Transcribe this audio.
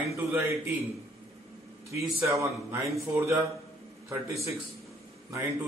9 2 जा 18, 3 7, 9 4 जा 36, 9 2।